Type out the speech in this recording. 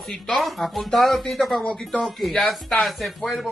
Apuntado, Tito, para walkie-talkie. Ya está, se fue el.